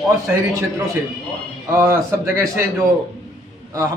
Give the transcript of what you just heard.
और शहरी क्षेत्रों से सब जगह से जो।